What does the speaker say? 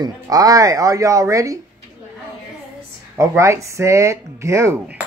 All right, are y'all ready? Yes. All right, set, go.